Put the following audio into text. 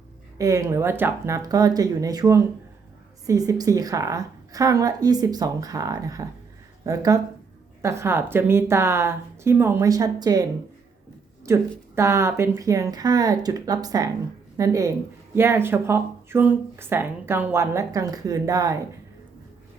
เองหรือว่าจับนับก็จะอยู่ในช่วง 44 ขาข้างละ 22 ขานะคะ แล้วก็ ตะขาบจะมีตาที่มองไม่ชัดเจน จุดตาเป็นเพียงแค่จุดรับแสงนั่นเอง แยกเฉพาะช่วงแสงกลางวันและกลางคืนได้